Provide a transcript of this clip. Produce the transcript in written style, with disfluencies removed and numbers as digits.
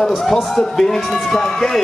Das kostet wenigstens kein Geld.